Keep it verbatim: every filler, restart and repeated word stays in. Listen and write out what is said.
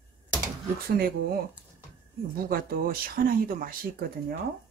육수 내고 무가 또 시원하기도 맛이 있거든요.